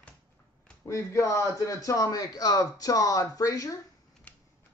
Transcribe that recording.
We've got an atomic of Todd Frazier.